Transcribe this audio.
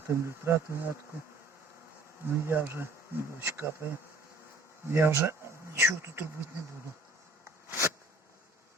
Не втратив матку. Ну, я вже, дощ капає. Я вже нічого тут робити не буду.